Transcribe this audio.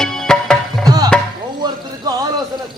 ஒவ்வொருத்தருக்கும் ஆலோசனை.